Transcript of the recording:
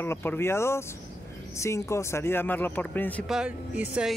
Merlo por vía 2, 5 salida Merlo por principal y 6.